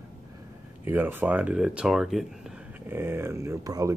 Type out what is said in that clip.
You're going to find it at Target, and you'll probably